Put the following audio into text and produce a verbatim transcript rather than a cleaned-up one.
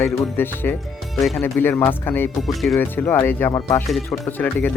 উদ্দেশ্যে। তো এখানে বিলের মাঝখানে এই পুকুরটি রয়েছিল। আর এই যে আমার পাশে যে ছোট্ট ছেলেটিকে।